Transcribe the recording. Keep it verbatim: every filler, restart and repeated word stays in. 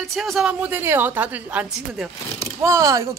체어사만 모델이에요. 다들 안 찍는데요. 와, 이거.